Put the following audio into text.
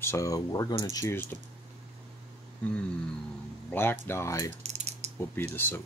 So we're going to choose the black dye will be the